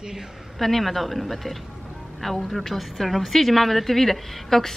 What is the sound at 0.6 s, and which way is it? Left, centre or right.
A woman's voice, centre.